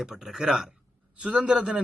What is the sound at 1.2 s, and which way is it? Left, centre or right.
Speech, right.